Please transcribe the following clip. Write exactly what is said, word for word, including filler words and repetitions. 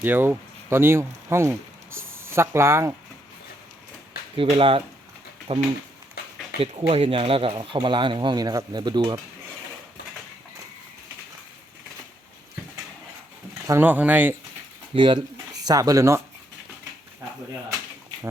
เดี๋ยวตอนนี้ห้อง ซักล้าง คือเวลา ทำ เห็ดคั่วเห็ดอย่างแล้วก็เอาเข้ามาล้างในห้องนี้นะครับเดี๋ยวไปดูครับ ทางนอกข้างใน เรือทราบไปเลยเนาะ ครับเดี๋ยว